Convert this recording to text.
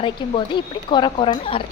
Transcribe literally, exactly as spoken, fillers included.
அரைக்கும் போது இப்படி கொர கொரன்னு அரை.